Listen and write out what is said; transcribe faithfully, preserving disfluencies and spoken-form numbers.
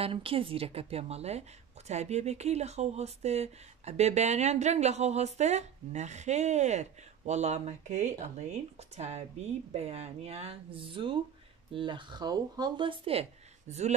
کێ زیرەکە پێمەڵێ قوتابیە بێ کەی لە خەو هەستێ؟ ئەبێ بەیانیان درەنگ لە خەو هەستێ؟ نەخێر، وەڵامەکەی ئەڵێین قوتابی بەیانیان زوو لە خەو هەڵدەستێ. زوو.